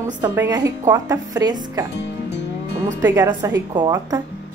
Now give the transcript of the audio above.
Temos também a ricota fresca. Vamos pegar essa ricota.